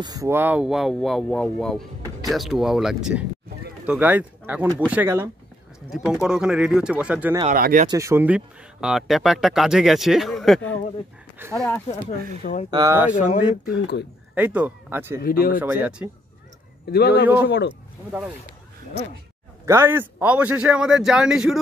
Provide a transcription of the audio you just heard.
Wow wow wow wow wow, just wow লাগছে। তো guys এখন বসে গেলাম, দীপঙ্কর ওখানে রেডি হচ্ছে বসার জন্য, আর আগে আছে সন্দীপ, আর ট্যাপা একটা কাজে গেছে। সন্দীপ কই? এই তো আছে, ভিডিও সবাই আছি। গাইস অবশেষে আমাদের জার্নি শুরু।